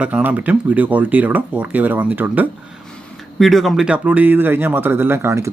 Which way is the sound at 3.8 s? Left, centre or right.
Centre.